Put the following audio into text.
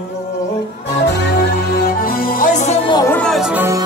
አይሰማ ሁላችሁ።